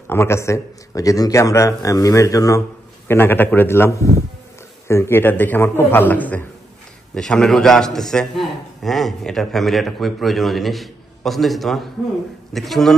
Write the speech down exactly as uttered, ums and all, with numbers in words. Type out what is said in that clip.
আমার কাছে। যেদিনকে আমরা মিমের জন্য কেনাকাটা করে দিলাম সেদিনকে এটা দেখে আমার খুব ভালো লাগছে যে সামনে রোজা আসতেছে। হ্যাঁ, এটা ফ্যামিলি একটা খুবই প্রয়োজনীয় জিনিস। পছন্দ হয়েছে তোমার? দেখতে সুন্দর।